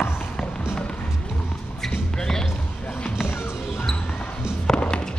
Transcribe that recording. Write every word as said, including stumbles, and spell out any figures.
Ready, guys?